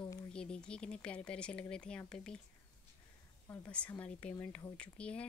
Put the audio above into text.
तो ये देखिए कितने प्यारे प्यारे से लग रहे थे यहाँ पे भी। और बस हमारी पेमेंट हो चुकी है।